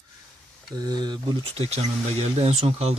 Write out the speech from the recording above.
Bluetooth ekranında geldi. En son kaldı.